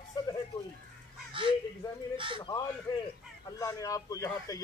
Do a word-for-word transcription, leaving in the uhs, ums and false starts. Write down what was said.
मकसद है कोई, ये एग्जामिनेशन हॉल है, अल्लाह ने आपको यहाँ तैयार।